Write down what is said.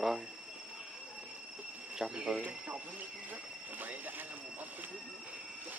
Rồi. Trăm với.